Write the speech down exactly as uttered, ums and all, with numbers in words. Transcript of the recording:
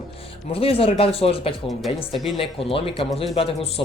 Можливість заробляти всього лише п'ять хвилин в день, стабільна економіка, можливість брати гру з собою.